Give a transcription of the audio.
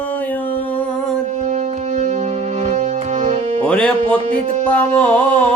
ওরে পতিত পাবন।